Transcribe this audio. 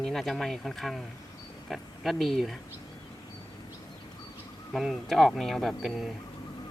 นี้น่าจะไหม้ค่อนข้าง ก็ดีอยู่นะ มันจะออกแนวแบบเป็น